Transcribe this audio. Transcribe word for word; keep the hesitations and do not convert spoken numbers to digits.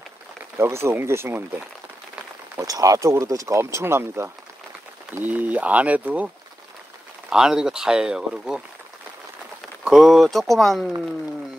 여기서 옮겨 심으면 돼. 뭐 저쪽으로도 지금 엄청납니다. 이 안에도 안에도 이거 다예요. 그리고 그 조그만.